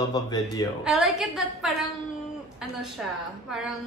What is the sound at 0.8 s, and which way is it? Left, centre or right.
Speech, centre.